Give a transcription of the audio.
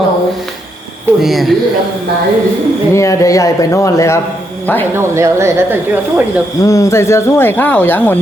เนี่ยเดี๋ยวยายไปนอนเลยครับ ไป นอนแล้วเลยแล้วแต่เชื่อช่วยเลย ใส่เสื้อสวยข้าวอย่างวัน